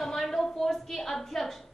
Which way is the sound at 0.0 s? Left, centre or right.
Centre.